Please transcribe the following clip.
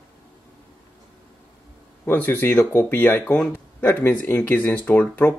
Once you see the copy icon, that means Ink is installed properly.